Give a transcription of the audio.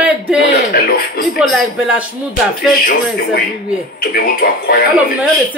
Not that I love those things. People like Bella Shmurda, fake friends everywhere. To be able to acquire All of una dey.